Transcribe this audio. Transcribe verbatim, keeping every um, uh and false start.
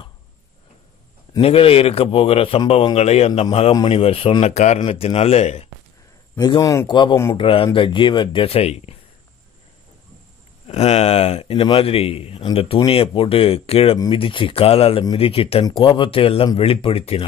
நிகழ இருக்க போகிற சம்பவங்களை அந்த மகாமுனிவர் சொன்ன காரணத்தினால மிகவும் கோபமுற்ற அந்த ஜீவ திசை இந்த மாதிரி அந்த துணியை போட்டு கீழே மிதித்து, காலால் மிதித்து தன் கோபத்தை எல்லாம் வெளிப்படுத்தினார்.